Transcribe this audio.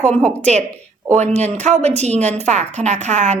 คม 67 โอนเงินเข้าบัญชีเงินฝากธนาคาร